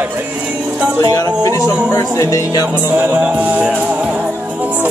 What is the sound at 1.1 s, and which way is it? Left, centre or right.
Speech, left.